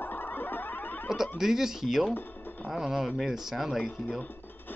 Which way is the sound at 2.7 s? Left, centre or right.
Centre.